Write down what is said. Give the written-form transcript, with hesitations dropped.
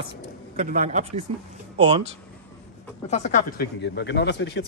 Könnt den Wagen abschließen und eine Tasse Kaffee trinken gehen, weil genau das werde ich jetzt.